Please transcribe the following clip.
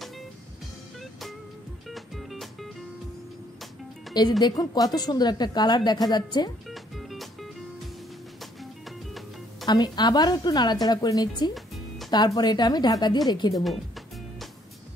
এই যে দেখুন কত সুন্দর একটা কালার দেখা যাচ্ছে। আমি আবারও একটু নাড়াচাড়া করে নিচ্ছি, তারপরে এটা আমি ঢাকা দিয়ে রেখে দেব।